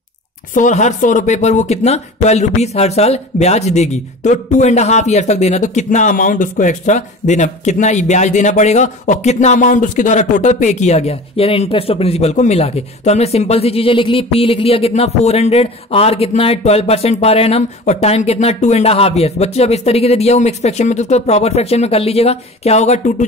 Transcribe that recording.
हर 100 रुपए पर वो कितना 12 रुपीज हर साल ब्याज देगी। तो 2.5 ईयर तक देना, तो कितना अमाउंट उसको एक्स्ट्रा देना, कितना ब्याज देना पड़ेगा और कितना अमाउंट उसके द्वारा टोटल पे किया गया, यानी इंटरेस्ट और प्रिंसिपल को मिला के। तो हमने सिंपल सी चीजें लिख ली, पी लिख लिया कितना 400, आर कितना है 12% पर एनम और टाइम कितना 2.5 ईयर्स। बच्चे जब इस तरीके से दिया हो मिक्स फ्रैक्शन में तो उसको प्रॉपर फ्रैक्शन में कर लीजिएगा, क्या होगा 2 2।